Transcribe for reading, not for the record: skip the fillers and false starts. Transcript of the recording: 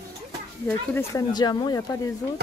Il n'y a que les slimes diamants, il n'y a pas les autres.